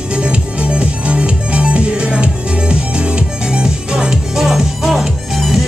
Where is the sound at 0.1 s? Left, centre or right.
Right.